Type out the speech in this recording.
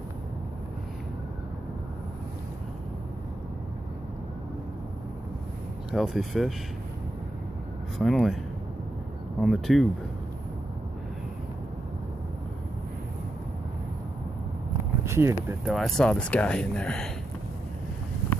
Healthy fish. Finally, on the tube. I cheated a bit though. I saw this guy in there.